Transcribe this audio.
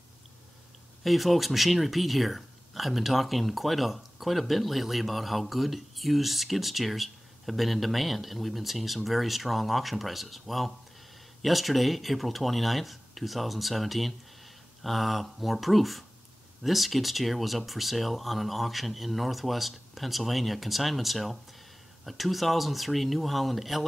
Hey folks, Machinery Pete here. I've been talking quite a bit lately about how good used skid steers have been in demand, and we've been seeing some very strong auction prices. Well, yesterday, April 29th, 2017, more proof. This skid steer was up for sale on an auction in Northwest Pennsylvania, consignment sale, a 2003 New Holland.